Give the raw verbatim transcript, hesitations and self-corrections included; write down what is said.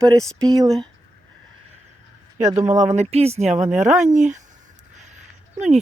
переспіли. Я думала, вони пізні, а вони ранні. Ну, нічого.